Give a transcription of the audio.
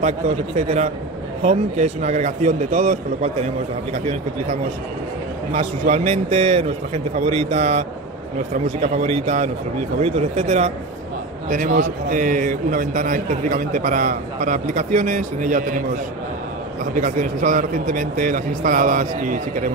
Contactos, etcétera. Home, que es una agregación de todos, con lo cual tenemos las aplicaciones que utilizamos más usualmente, nuestra gente favorita, nuestra música favorita, nuestros vídeos favoritos, etcétera. Tenemos una ventana específicamente para aplicaciones, en ella tenemos las aplicaciones usadas recientemente, las instaladas y si queremos.